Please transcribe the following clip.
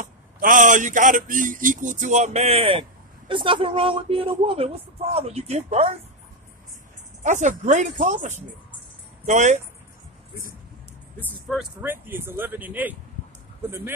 Oh, you got to be equal to a man. There's nothing wrong with being a woman. What's the problem? You give birth? That's a great accomplishment. Go ahead. This is 1 Corinthians 11:8. For the man